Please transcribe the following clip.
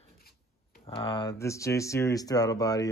This J-Series throttle body